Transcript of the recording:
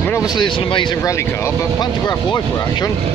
I mean, obviously it's an amazing rally car, but pantograph wiper action.